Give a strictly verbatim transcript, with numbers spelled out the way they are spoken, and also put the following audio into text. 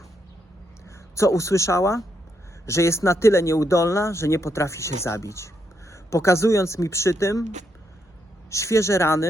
Co usłyszała? Że jest na tyle nieudolna, że nie potrafi się zabić. Pokazując mi przy tym świeże rany.